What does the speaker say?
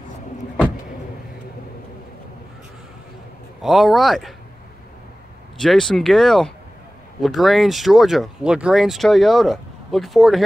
All right. Jason Gale, LaGrange, Georgia, LaGrange Toyota. Looking forward to hearing.